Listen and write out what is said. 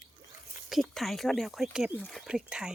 พริกไทยก็เดี๋ยวค่อยเก็บพริกไทย